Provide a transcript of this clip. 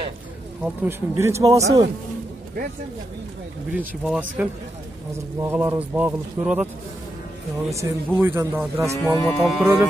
60 000. Биринчи баласыбы? Биринчи баласы экен. Азыр бул агаларыбыз баа кылып көрүп атат. Ага чейин бул уйдан дагы бир аз маалымат алып көрөлү.